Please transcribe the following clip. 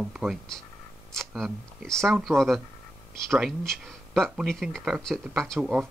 Point. It sounds rather strange, but when you think about it, the Battle of